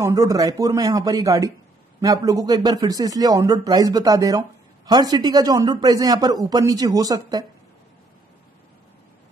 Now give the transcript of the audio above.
On road Raipur में यहाँ पर ये गाड़ी। मैं आप लोगों को एक बार फिर से इसलिए on road price बता दे रहा हूँ। हर सिटी का जो on road price है यहाँ पर ऊपर नीचे हो सकता है।